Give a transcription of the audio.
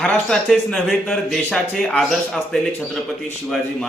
महाराष्ट्राचेच नव्हे तर देशाचे आदर्श असलेले छत्रपती शिवाजी.